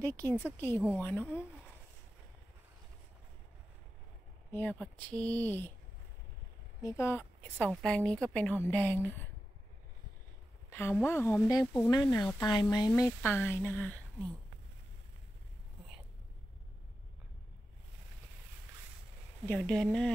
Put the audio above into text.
ได้กินสักกี่หัวเนาะ เนี่ยผักชี นี่ก็สองแปลงนี้ก็เป็นหอมแดงนะคะ ถามว่าหอมแดงปลูกหน้าหนาวตายไหมไม่ตายนะคะนี่ เดี๋ยวเดือนหน้า